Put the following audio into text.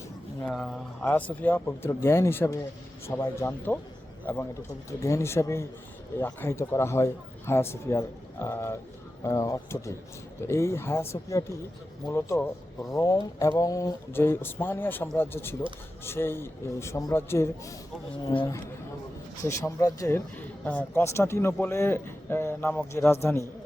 আয়া সোফিয়া পবিত্র জ্ঞান হিসাবে সবাই জানতো এবং এটি পবিত্র জ্ঞান হিসাবেই আখ্যায়িত করা হয় হায়া সোফিয়ার অর্থটি। তো এই হায়া সোফিয়াটি মূলত রোম এবং যে উসমানীয় সাম্রাজ্য ছিল সেই সাম্রাজ্যের কনস্টান্টিনোপলের নামক যে রাজধানী।